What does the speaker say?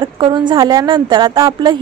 करून झाल्यानंतर आता आपलं.